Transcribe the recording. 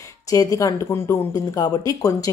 చేతికి అంటుకుంటూ ఉంటుంది కాబట్టి కొంచెం.